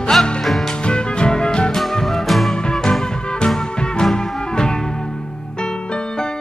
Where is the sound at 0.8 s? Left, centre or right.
Left.